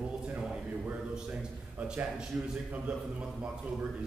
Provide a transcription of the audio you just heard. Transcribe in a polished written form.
Bulletin. I want you to be aware of those things. Chat and Chew, as it comes up for the month of October, is